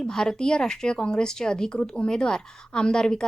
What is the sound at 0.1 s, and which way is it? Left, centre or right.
A woman's voice, centre.